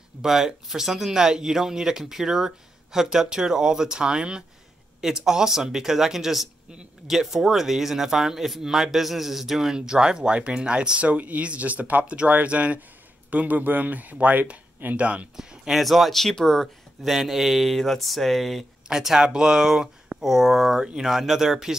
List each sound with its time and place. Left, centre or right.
0.2 s speech: centre
11.0 s speech: right
15.0 s speech: right
15.3 s speech: centre
15.7 s speech: centre
18.9 s speech: centre